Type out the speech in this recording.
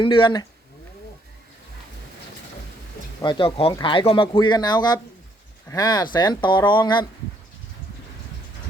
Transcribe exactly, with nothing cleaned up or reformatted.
ถึงเดือน ว่าเจ้าของขายก็มาคุยกันเอาครับ ห้าแสนต่อรองครับ